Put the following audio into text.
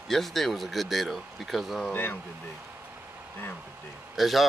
Yesterday was a good day though, because Damn good day. Damn good day. As y'all